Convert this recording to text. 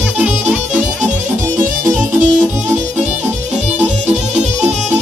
(no speech)